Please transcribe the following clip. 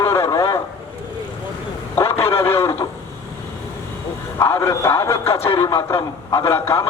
ಬೆಂಗಳೂರವರು, ಕೋಟಿ ರವಿ ಅವ್ರದ್ದು. ಆದ್ರೆ ತಾಲೂಕ್ ಕಚೇರಿ ಮಾತ್ರ ಅದರ ಕಾಮ.